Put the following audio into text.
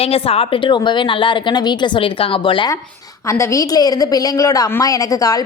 பிள்ளைங்க சாப்பிட்டுட்டு ரொம்பவே நல்லா இருக்குன்னு வீட்டில் சொல்லியிருக்காங்க போல். அந்த வீட்டில் இருந்து பிள்ளைங்களோட அம்மா எனக்கு கால்.